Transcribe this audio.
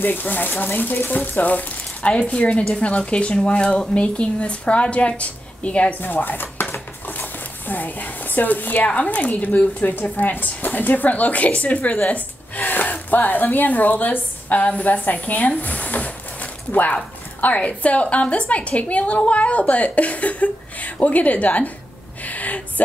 Big for my filming table, so I appear in a different location while making this project. You guys know why. All right, so yeah, I'm gonna need to move to a different location for this. But let me unroll this the best I can. Wow. All right, so this might take me a little while, but we'll get it done.